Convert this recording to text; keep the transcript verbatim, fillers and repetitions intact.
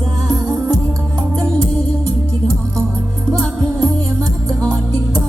จนลืมคิดฮอดว่าเคยมาจอดกิน